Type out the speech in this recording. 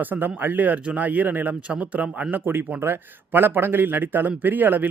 வசந்தம், அல்லு அர்ஜுனா, ஈரநிலம், சமுத்திரம், அன்னக்கொடி போன்ற பல படங்களில் நடித்தாலும் பெரிய அளவில்